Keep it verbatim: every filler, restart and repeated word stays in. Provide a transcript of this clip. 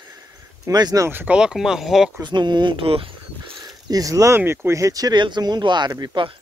Mas não, você coloca o Marrocos no mundo islâmico e retira eles do mundo árabe. Para